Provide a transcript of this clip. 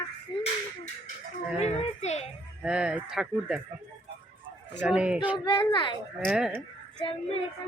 হ্যাঁ হ্যাঁ, ঠাকুর দেখো, গণেশ। ছোটবেলায়। হ্যাঁ।